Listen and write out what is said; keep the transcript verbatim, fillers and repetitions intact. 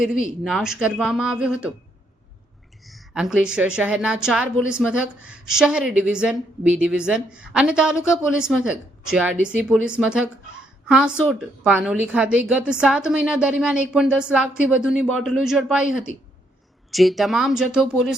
ફેરવી નાશ કરવામાં આવ્યો હતો. અંકલેશ્વર શહેરના ચાર પોલીસ મથક, શહેર division, B division અને તાલુકા પોલીસ મથક, જીઆઈડીસી પોલીસ મથક, હાંસોટ, પાનોલી ખાતે ગત સાત મહિના દરમિયાન એક પોઈન્ટ દસ લાખથી વધુની બોટલો ઝડપાઈ હતી, જે તમામ જથ્થો પોલીસ.